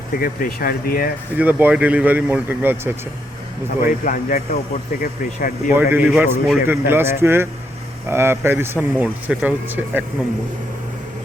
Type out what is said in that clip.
থেকে প্রেসার দিয়ে। এই যে the boy delivery molten glass, আচ্ছা, বুঝতে তারপরে এই প্লাঞ্জারটা উপর থেকে প্রেসার দিয়ে বয় delivers molten glass to a parison mould, সেটা হচ্ছে 1 নম্বর।